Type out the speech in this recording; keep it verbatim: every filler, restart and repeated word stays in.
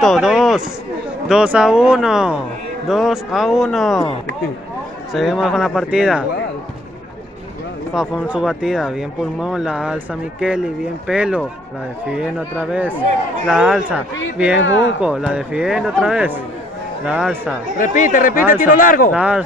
Dos, dos a uno, dos a uno. Seguimos con la partida. Fafón su batida, bien Pulmón, la alza Micheli, bien Pelo, la defiende otra vez, la alza, bien Junco, la defiende otra vez, la alza. Repite, repite, alza, tiro largo. La alza.